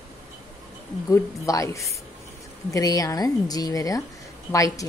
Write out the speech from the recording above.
Good wife. Grey ആണ് G വരിക, white.